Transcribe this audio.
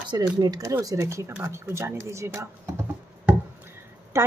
आपसे रेजोनेट करे उसे रखिएगा, बाकी को जाने दीजिएगा।